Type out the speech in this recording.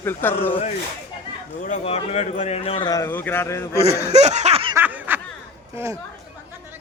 పిలుస్తారు. నువ్వు కూడా హోటల్ పెట్టుకొని ఎన్ని ఉండరా ఊరికి రావడం.